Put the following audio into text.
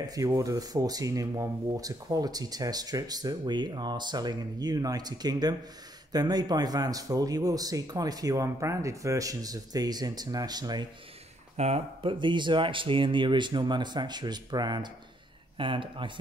If you order the 14-in-1 water quality test strips that we are selling in the United Kingdom, they're made by Vansful. You will see quite a few unbranded versions of these internationally, but these are actually in the original manufacturer's brand, and I